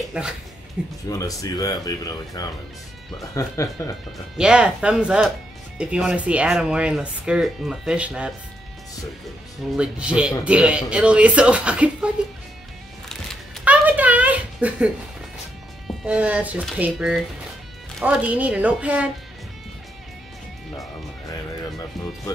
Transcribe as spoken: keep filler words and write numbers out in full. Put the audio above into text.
No. If you want to see that, leave it in the comments. Yeah, thumbs up if you want to see Adam wearing the skirt and the fishnets. So gross. Legit, do it. It'll be so fucking funny. I would die. And that's just paper. Oh, do you need a notepad? No, I'm alright. I got enough notes. But